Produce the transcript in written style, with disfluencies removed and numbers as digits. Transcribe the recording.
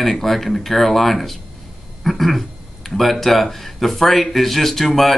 Like in the Carolinas. But the freight is just too much.